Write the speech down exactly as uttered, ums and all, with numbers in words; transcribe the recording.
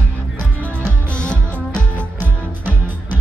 (no speech)